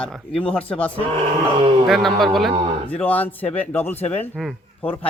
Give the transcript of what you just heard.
আর imo WhatsApp আছে। দেন number বলেন। 01777 45।